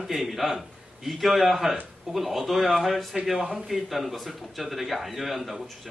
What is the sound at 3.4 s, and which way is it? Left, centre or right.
Speech, centre.